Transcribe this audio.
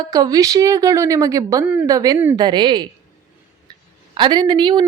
ವಿಷಯಗಳು ನಿಮಗೆ ಬಂದವೆಂದರೆ ಅದರಿಂದ ನೀವು.